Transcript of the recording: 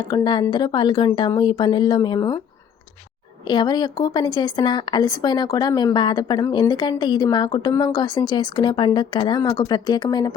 లేకుండా అందరూ పాల్గొంటాము ఈ పనుల్లో మేము. ఎవరు ఎక్కువ పని చేసినా అలసిపోయినా కూడా మేము బాధపడం. ఎందుకంటే ఇది మా కుటుంబం కోసం చేసుకునే పండుగ కదా, మాకు ప్రత్యేకమైన.